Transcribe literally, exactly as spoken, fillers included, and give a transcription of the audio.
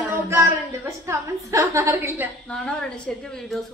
നോക്കാറുണ്ട്, പക്ഷെ കമന്റ്സ് കാണാറില്ല. നാണ പറയണേ, ശരിക്കും വീഡിയോസ്.